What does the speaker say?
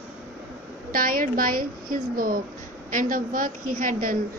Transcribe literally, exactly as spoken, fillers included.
Tired by his walk and the work he had done.